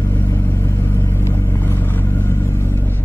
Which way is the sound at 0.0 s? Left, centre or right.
Left.